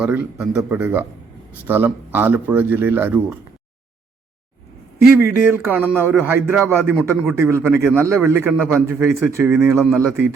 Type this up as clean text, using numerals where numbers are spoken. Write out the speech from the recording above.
നമ്പറിൽ ബന്ധപ്പെടുക. സ്ഥലം ആലപ്പുഴ ജില്ലയിൽ അരൂർ. ഈ വീഡിയോയിൽ കാണുന്ന ഒരു ഹൈദരാബാദി മുട്ടൻകുട്ടി വിൽപ്പനയ്ക്ക്. നല്ല വെള്ളിക്കണ്ണ്, പഞ്ച് ഫേസ്, ചെവി നീളം, നല്ല തീറ്റ.